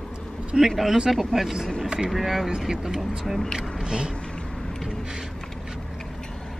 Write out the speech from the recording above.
McDonald's apple pies is like my favorite. I always get them all the time.